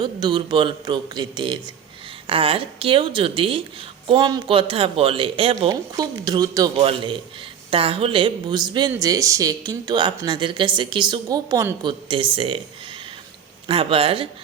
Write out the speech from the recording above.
দুর্বল প্রকৃতির। আর কেউ যদি কম কথা বলে এবং খুব দ্রুত বলে, তাহলে বুঝবেন যে সে কিন্তু আপনাদের কাছে কিছু গোপন করতেছে। আবার।